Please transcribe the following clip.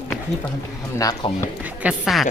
ที่พำนักของ กษัต